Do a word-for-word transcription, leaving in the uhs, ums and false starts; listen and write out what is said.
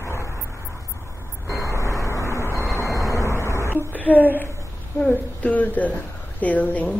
Okay, let's do the healing.